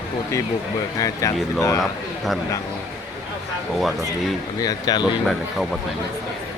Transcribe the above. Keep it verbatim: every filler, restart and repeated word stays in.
ผู้ที่บุกเบิกให้อาจารย์ ยืนรอรับท่าน ดัง เพราะว่าตอนนี้ ตอนนี้อาจารย์ รถ ลิง น่าจะเข้ามาถึง